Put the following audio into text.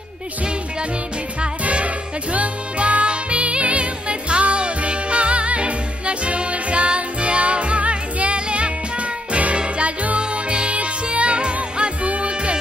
谁叫你的菜？那春光明媚桃李开，那树上鸟儿也两开。假如你求爱不。